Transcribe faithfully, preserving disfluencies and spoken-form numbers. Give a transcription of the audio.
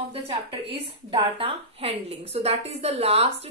Of the chapter is data handling. So that is the last.